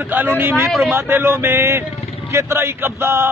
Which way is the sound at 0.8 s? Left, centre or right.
Right.